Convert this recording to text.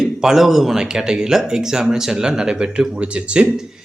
பல விதமான கேட்டகரியில் எக்ஸாமினேஷனில் நடைபெற்று முடிச்சிருச்சு.